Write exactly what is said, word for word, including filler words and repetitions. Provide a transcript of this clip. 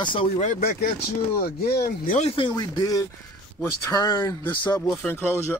So we right back at you again. The only thing we did was turn the subwoofer enclosure.